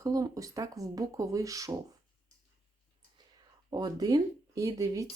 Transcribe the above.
Ось так в боковий шов. Один, і дивіться,